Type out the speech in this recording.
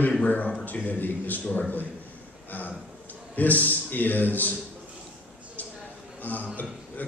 Rare opportunity historically. This is a